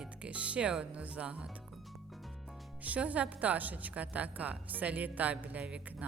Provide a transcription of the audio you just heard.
Дітки, ще одну загадку. Що за пташечка така все літа біля вікна?